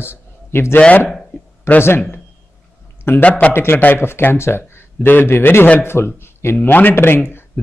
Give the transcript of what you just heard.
If they are present in that particular type of cancer, they will be very helpful in monitoring.